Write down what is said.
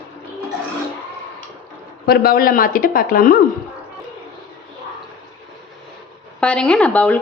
ஒரு பவுலில் மாற்றிட்டு பார்க்கலாமா? பாருங்கள், நான் பவுல்.